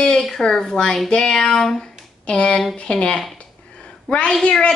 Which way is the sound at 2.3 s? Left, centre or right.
Left.